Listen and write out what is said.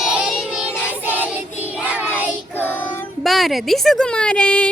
Bharathi Sukumaran.